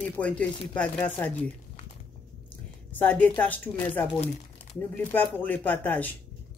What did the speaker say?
Pointé ici, par grâce à Dieu. Ça détache tous mes abonnés. N'oublie pas pour le partage.